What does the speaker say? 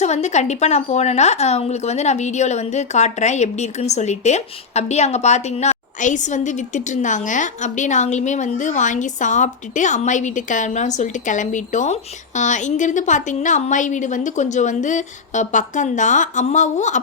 வந்து கண்டிப்பாக நான் போனேன்னா உங்களுக்கு வந்து நான் வீடியோவில் வந்து காட்டுறேன் எப்படி இருக்குன்னு சொல்லிட்டு. அப்படியே அங்கே பார்த்தீங்கன்னா ஐஸ் வந்து விற்றுட்டு இருந்தாங்க. அப்படியே நாங்களுமே வந்து வாங்கி சாப்பிட்டுட்டு அம்மாயி வீட்டுக்கு கிளம்பலாம்னு சொல்லிட்டு கிளம்பிட்டோம். இங்கேருந்து பார்த்தீங்கன்னா அம்மாயி வீடு வந்து கொஞ்சம் வந்து பக்கம்தான். அம்மாவும்.